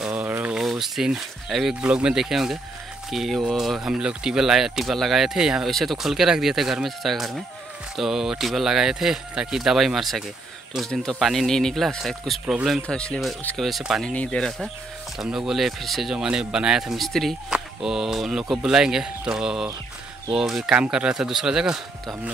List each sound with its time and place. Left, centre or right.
0.0 s a sound: right
0.6 s speech: centre
1.8 s speech: centre
5.7 s speech: centre
12.8 s speech: centre
13.6 s speech: centre
14.0 s speech: centre
15.1 s speech: centre
17.5 s speech: centre
20.7 s speech: centre